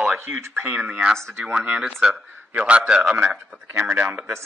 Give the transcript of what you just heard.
A huge pain in the ass to do one-handed, so you'll have to, I'm gonna have to put the camera down, but this